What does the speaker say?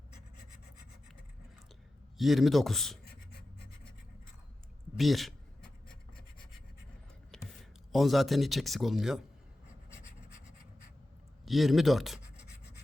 29, 1, 10 zaten hiç eksik olmuyor. 24.